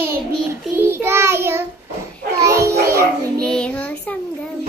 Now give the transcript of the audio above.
बिति गयो, कहिले हुने हो सङ्गम।